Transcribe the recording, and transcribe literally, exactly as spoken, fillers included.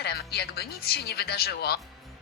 Jakby nic się nie wydarzyło.